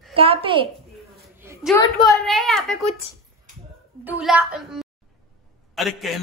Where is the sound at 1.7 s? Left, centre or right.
Centre.